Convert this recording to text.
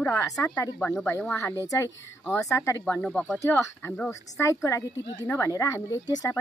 र 7 तारिक भन्नुभयो उहाँहरूले चाहिँ 7 तारिक भन्नुभएको थियो हाम्रो साइडको लागि टिपिदिनु भनेर। हामीले त्यसलाई।